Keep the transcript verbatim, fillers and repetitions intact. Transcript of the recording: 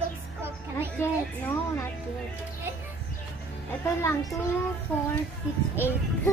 Looks cooked. Can I Not yet. No, not yet. Ito lang. two, four, six, eight.